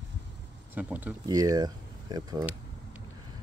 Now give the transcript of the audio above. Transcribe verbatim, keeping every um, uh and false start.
ten point two. Yeah. Yep. Uh,